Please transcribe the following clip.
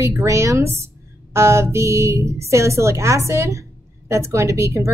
Grams of the salicylic acid that's going to be converted.